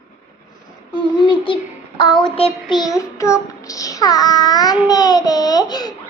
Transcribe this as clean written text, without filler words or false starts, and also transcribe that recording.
अहो, ते पीस खूप छान आहे रे.